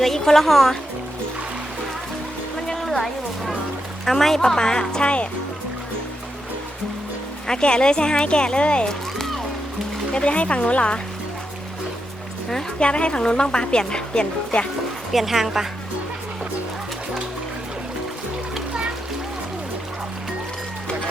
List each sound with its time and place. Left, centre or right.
0.0 s speech: centre
2.6 s a sound: centre
4.0 s speech: centre; by 5.3 s left
7.4 s a woman's voice: centre
10.1 s speech: left
12.8 s a woman's voice: left
15.1 s a woman's voice: centre